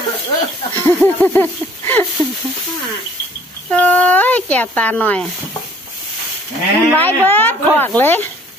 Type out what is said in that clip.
เอ้ย แก้วตาหน่อย วุ่นวายเบิดคอกเลย